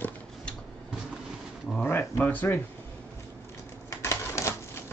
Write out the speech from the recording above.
All right, box 3.